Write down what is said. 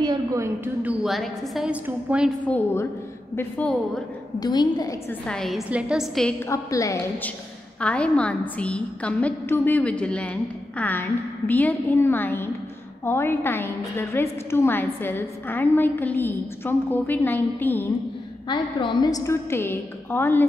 We are going to do our exercise 2.4. Before doing the exercise, let us take a pledge. I, Mansi, commit to be vigilant and bear in mind all times the risk to myself and my colleagues from COVID-19. I promise to take all